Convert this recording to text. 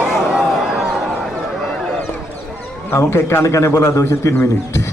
আমাকে কানে কানে বলা হয়েছে 3 মিনিট।